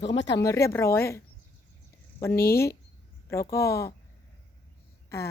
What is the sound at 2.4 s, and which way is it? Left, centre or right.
Speech, left.